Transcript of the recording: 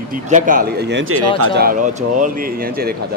ဒီပြက်ကလေးအရန်ကျဲတဲ့ခါကျတော့ဂျောလေးအရန်ကျဲတဲ့ခါကျ။